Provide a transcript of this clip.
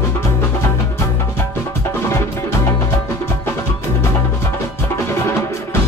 (no speech)